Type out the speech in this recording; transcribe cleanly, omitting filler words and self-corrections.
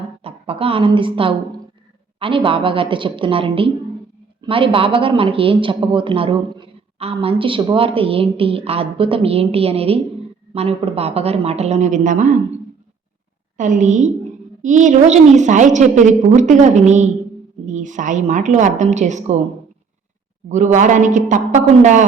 తప్పక ఆనందిస్తావు అని బాబాగారితో చెప్తున్నారండి. మరి బాబాగారు మనకి ఏం చెప్పబోతున్నారు, ఆ మంచి శుభవార్త ఏంటి, ఆ అద్భుతం ఏంటి అనేది మనం ఇప్పుడు బాబాగారి మాటల్లోనే విందామా? తల్లి, ఈరోజు నీ సాయి చెప్పేది పూర్తిగా విని నీ సాయి మాటలు అర్థం చేసుకో. గురువారానికి తప్పకుండా.